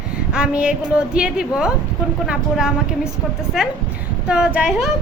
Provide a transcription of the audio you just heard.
আমি এগুলো দিয়ে দিব। কোন কোন আপুরা আমাকে মিস করতেছেন। তো যাই হোক।